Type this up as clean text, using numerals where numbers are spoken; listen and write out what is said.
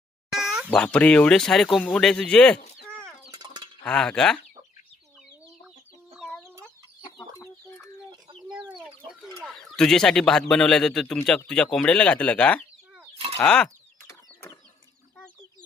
बापरे, एवढे सारे कोंबडे तुझे? हा का? तुझ्यासाठी भात बनवला तर तुझ्या कोंबड्याला घातलं का? हा.